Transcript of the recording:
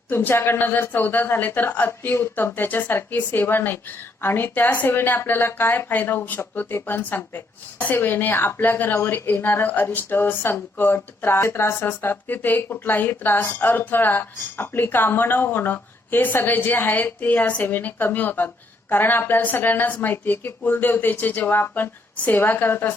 तुमच्याकडनं जर 14 झाले तर अतिउत्तम, त्याच्यासारखी सेवा नाही. आणि त्या सेवेने आपल्याला काय फायदा होऊ शकतो ते पण सांगते. त्या सेवेने आपल्या घरावर येणारं अरिष्ट, संकट, त्रास त्रास असतात की ते कुठलाही त्रास, अडथळा, आपली कामं न होणं, हे सगळे जे आहेत ते ह्या सेवेने कमी होतात. कारण आपल्याला सगळ्यांनाच माहिती आहे की कुलदेवतेचे जेव्हा आपण सेवा करत असतो.